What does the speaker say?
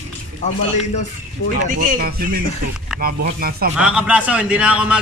Amalinos. Nabuhat ng simento. Nabuhat ng saba. Mga kabraso, hindi na ako.